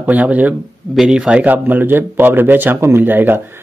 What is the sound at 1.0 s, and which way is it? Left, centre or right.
Speech, centre.